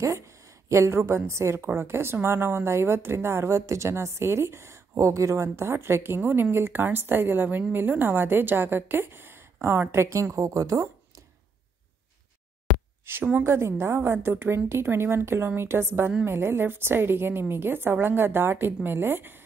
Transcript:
ಎಲ್ಲರೂ ಬಂದು ಸೇರ್ಕೊಳ್ಳೋಕ್ಕೆ. ಸುಮಾರು ನಾವು ಒಂದು 50ರಿಂದ 60 ಜನ ಸೇರಿ ಹೋಗಿರುವಂತಹ ಟ್ರೆಕ್ಕಿಂಗು. ನಿಮ್ಗೆ ಇಲ್ಲಿ ಕಾಣಿಸ್ತಾ ಇದೆಯಲ್ಲ ವಿಂಡ್ ಮಿಲ್ಲು, ನಾವು ಅದೇ ಜಾಗಕ್ಕೆ ಟ್ರೆಕ್ಕಿಂಗ್ ಹೋಗೋದು. ಶಿವಮೊಗ್ಗದಿಂದ ಒಂದು 20-21 ಕಿಲೋಮೀಟರ್ಸ್ ಬಂದ ಮೇಲೆ ಲೆಫ್ಟ್ ಸೈಡಿಗೆ ನಿಮಗೆ ಸವಳಂಗ ದಾಟಿದ ಮೇಲೆ.